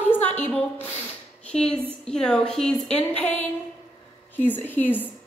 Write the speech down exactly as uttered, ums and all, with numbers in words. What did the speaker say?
He's not evil. He's, you know, he's in pain. He's, he's